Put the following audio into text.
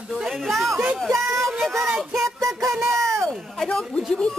Sit down. Sit down, you're gonna tip the canoe. I don't, would you be